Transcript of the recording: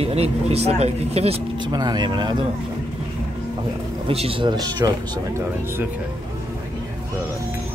I need a piece of paper. Give this to my nanny a minute. I don't know. I think she just had a stroke or something, darling. It's okay. So look.